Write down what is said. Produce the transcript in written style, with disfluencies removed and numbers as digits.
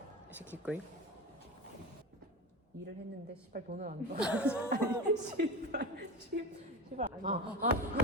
시킬 거임? 일을 했는데 씨발 돈을 안 줘. 아니 씨발 씨발. 아.